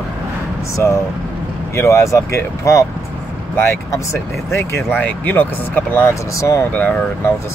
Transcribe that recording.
So, you know, as I'm getting pumped, like, I'm sitting there thinking, like, you know, because there's a couple lines in the song that I heard, and I was just